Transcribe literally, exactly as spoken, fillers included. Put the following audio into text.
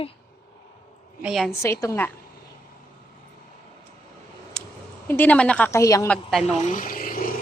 Ayan, so ito nga. Hindi naman nakakahiyang magtanong.